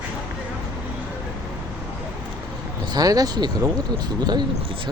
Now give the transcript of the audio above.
사내 자식이 그런 것도 들고 다니기 그렇지.